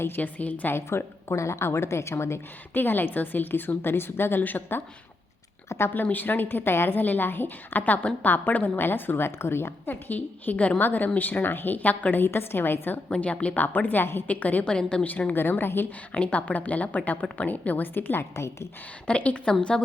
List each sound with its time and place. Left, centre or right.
0.2 s a woman's voice: left
0.7 s a woman's voice: left
2.7 s a woman's voice: left
4.4 s a woman's voice: left
5.6 s a sound: left
5.9 s a woman's voice: left
9.8 s a woman's voice: left
13.1 s speech: left
13.7 s a woman's voice: left
14.3 s a woman's voice: left
14.6 s speech: left
15.0 s a woman's voice: left
16.1 s a woman's voice: left
19.0 s speech: left